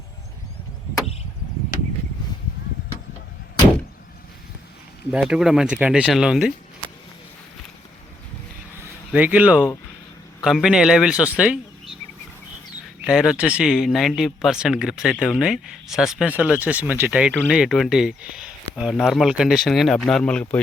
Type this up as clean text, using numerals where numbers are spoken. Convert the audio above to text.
Battery కూడా మంచి కండిషన్లో ఉంది. వెహికల్లో company alloy wheels వస్తాయి. టైర్ వచ్చేసి 90% గ్రిప్స్ అయితే ఉన్నాయి. సస్పెన్సర్లు వచ్చేసి మంచి టైట్ ఉన్నాయి. ఎటువంటి నార్మల్ కండిషన్ కానీ అబ్నార్మల్.